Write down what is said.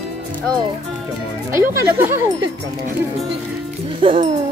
Oh. Ayun, kalabaw.